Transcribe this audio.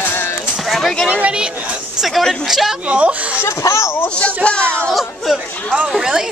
We're getting ready to go to chapel. Chapel! Chapel! Oh, really?